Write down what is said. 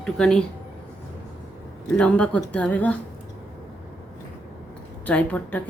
একটুখানি লম্বা করতে হবে গো ট্রাইপডটাকে।